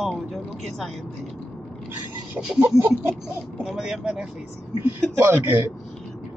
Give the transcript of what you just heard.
Yo bloqueé a esa gente ya. No me dieron beneficio. ¿Por qué?